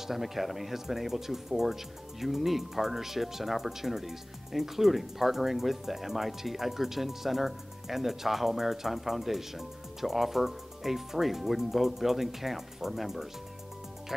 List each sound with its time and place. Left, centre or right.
0.0 s speech: centre